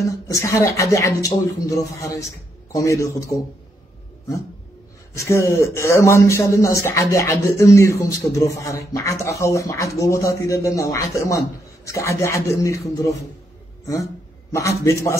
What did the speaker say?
እስከ ሓራይ ዓዲ ዓዲ ጨው ኢልኩም ድረፉ ሓራይ እስከ ኮሜዲ ክትከውን። እስከ እማን ምሽ ኣለና፣ እስከ ዓዲ ዓዲ እምኒ ኢልኩም እስከ ድረፉ ሓራይ። መዓት ኣኻውሕ፣ መዓት ጎቦታት እዩ ዘለና፣ መዓት እማን። እስከ ዓዲ ዓዲ እምኒ ኢልኩም ድረፉ። መዓት ቤት።